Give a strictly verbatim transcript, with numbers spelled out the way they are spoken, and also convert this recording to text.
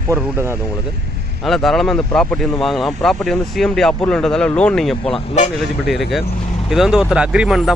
போகிற ரூட்டு தான் அது உங்களுக்கு. அதனால் தாராளமாக அந்த ப்ராப்பர்ட்டி வந்து வாங்கலாம். ப்ராப்பர்ட்டி வந்து சிஎம்டி அப்ரூவல்ன்றதால லோன் நீங்கள் போகலாம். லோன் எலிஜிபிலிட்டி இருக்குது. இது வந்து ஒருத்தர் அக்ரிமெண்ட் தான்.